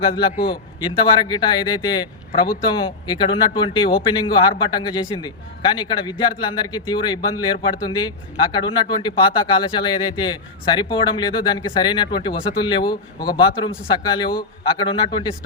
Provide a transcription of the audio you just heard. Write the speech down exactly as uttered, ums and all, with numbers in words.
గదులకు ఇంతవరకు గిట ఏదైతే ప్రభుత్వం ఇక్కడ ఉన్నటువంటి ఓపెనింగ్ ఆర్భాటంగా చేసింది, కానీ ఇక్కడ విద్యార్థులందరికీ తీవ్ర ఇబ్బందులు ఏర్పడుతుంది. అక్కడ ఉన్నటువంటి పాత కళాశాల ఏదైతే సరిపోవడం లేదు, దానికి సరైనటువంటి వసతులు లేవు, ఒక బాత్రూమ్స్ చక్కగా లేవు, అక్కడ ఉన్నటువంటి.